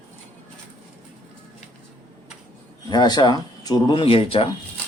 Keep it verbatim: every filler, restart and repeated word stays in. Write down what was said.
ह्या अशा चुरडून घ्यायच्या.